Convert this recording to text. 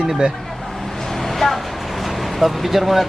Sini, be. Papapicture muna.